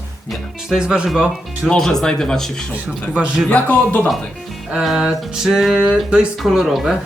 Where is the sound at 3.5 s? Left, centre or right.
Left.